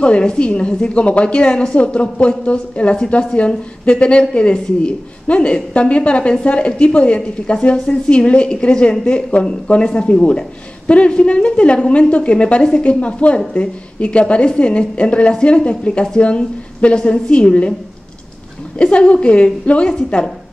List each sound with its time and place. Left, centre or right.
0.0 s a woman's voice: centre
8.1 s speech: left
18.8 s speech: left